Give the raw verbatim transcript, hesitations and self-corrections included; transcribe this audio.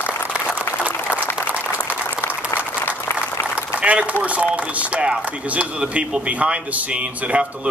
And of course, all of his staff, because these are the people behind the scenes that have to live.